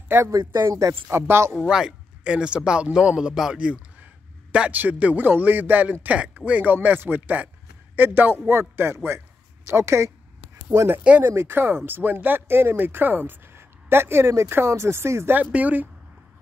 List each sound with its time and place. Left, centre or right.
0.2 s speech: right
1.0 s speech: right
1.7 s speech: centre; by 5.2 s right
5.2 s speech: right
6.0 s speech: right
11.2 s speech: right
15.5 s speech: right